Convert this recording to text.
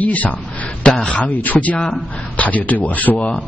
衣裳，但还未出家，他就对我说。